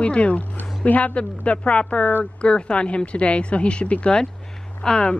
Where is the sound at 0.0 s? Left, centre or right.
Left.